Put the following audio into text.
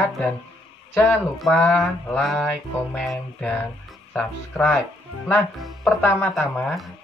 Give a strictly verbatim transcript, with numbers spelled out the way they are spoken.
Dan jangan lupa like, komen, dan subscribe. Nah, pertama-tama.